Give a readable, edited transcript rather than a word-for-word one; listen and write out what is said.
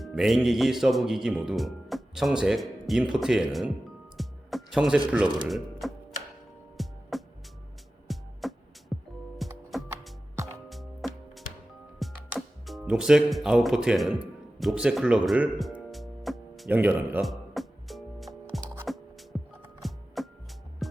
메인기기, 서브기기 모두 청색 in port에는 청색 플러그를, 녹색 out port에는 녹색 플러그를 연결합니다.